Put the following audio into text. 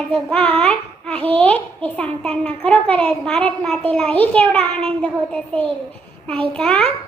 माझं बाळ आहे हे सांगताना खरोखरच भारत मातेलाही केवढा आनंद होत असेल, नाही का?